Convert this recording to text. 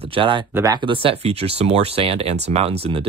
the Jedi. The back of the set features some more sand and some mountains in the